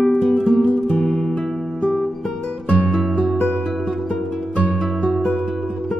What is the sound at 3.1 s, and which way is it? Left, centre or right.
Music, centre.